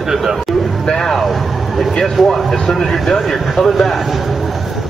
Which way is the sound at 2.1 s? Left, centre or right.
Centre.